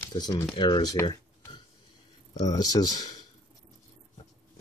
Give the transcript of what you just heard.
There's some errors here. It says.